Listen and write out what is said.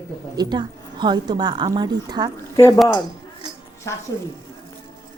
এটা হয়তোবা আমারই থাক। কে বল? শাশুড়ি।